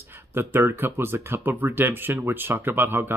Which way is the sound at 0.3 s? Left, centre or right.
Right.